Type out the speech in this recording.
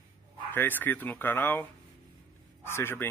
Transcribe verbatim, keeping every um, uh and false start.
Já é inscrito no canal, seja bem.